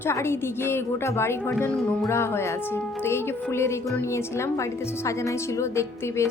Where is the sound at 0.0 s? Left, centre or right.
Centre.